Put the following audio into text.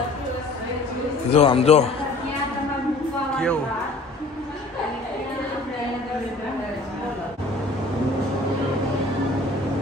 જો આમ જો કેવું.